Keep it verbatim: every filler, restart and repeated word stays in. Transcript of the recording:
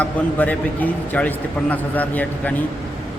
आपण बऱ्यापैकी चाळीस ते पन्नास हजार या ठिकाणी.